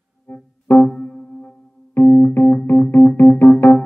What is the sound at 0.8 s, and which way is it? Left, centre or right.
Keyboard, centre.